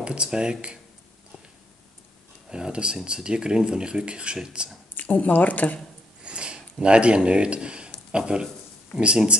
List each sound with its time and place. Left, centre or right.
0.0 s speech: centre
2.5 s speech: centre
4.9 s speech: left
6.2 s a sound: centre
7.2 s speech: right